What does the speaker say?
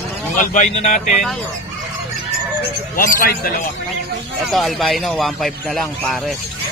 Yung albino natin, 1.5 dalawa. Ito, albino, 1.5 na lang, pares.